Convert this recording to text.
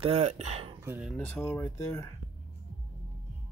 That, put it in this hole right there.